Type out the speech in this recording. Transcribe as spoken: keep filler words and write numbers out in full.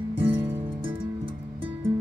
(no speech)